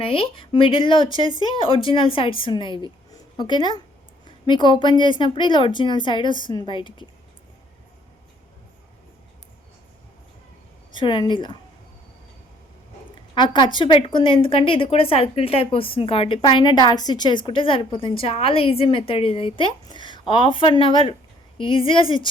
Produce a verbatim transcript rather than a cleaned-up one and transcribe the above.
మిడిల్లో వచ్చేసి original sides ఉన్నాయి ఇవి. ఓకేనా? మీకు ఓపెన్ చేసినప్పుడు ఇలా ఒరిజినల్ సైడ్ వస్తుంది బయటికి. చూడండి, ఇలా ఆ ఖర్చు పెట్టుకుంది ఎందుకంటే ఇది కూడా సర్కిల్ టైప్ వస్తుంది కాబట్టి పైన డార్క్ స్టిచ్ చేసుకుంటే సరిపోతుంది. చాలా ఈజీ మెథడ్ ఇదైతే. Half an hour ఈజీగా స్టిచ్.